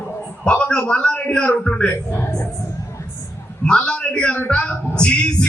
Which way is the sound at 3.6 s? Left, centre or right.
Centre.